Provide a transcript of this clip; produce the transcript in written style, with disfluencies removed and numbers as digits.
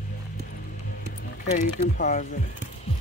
Okay, you can pause it.